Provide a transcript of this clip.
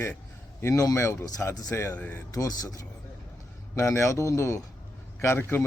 ಇನ್ನೊಮ್ಮೆ ಅವರು ಸಾಧಿಸಿ ತೋರಿಸಿದ್ರು. ನಾನು ಯಾವುದೋ ಒಂದು ಕಾರ್ಯಕ್ರಮ.